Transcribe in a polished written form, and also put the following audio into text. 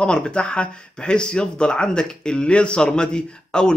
بتاعها، بحيث يفضل عندك الليل سرمدي أو.